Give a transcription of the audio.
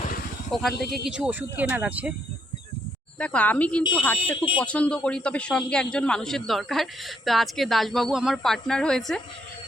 ওখান থেকে কিছু ওষুধ কেনার আছে। দেখো, আমি কিন্তু হাঁটতে খুব পছন্দ করি, তবে সঙ্গে একজন মানুষের দরকার। তো আজকে দাসবাবু আমার পার্টনার হয়েছে।